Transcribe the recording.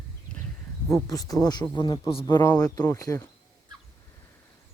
Випустила, щоб вони позбирали трохи.